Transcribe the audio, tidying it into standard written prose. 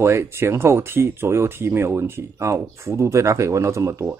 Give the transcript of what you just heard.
回前后踢、左右踢没有问题啊，幅度最大可以弯到这么多。